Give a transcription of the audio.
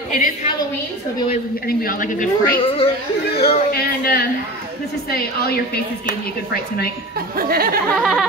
It is Halloween, so I think we all like a good fright. And let's just say all your faces gave me a good fright tonight.